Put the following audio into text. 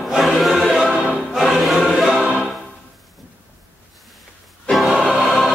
Hallelujah, hallelujah.